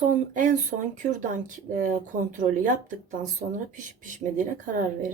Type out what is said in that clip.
En son kürdan kontrolü yaptıktan sonra pişip pişmediğine karar verin.